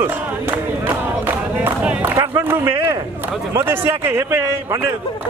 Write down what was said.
काठमाडौँ में मधेसिया के हेपे है भन्ने।